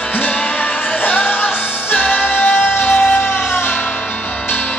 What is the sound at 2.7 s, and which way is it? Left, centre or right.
Music, left.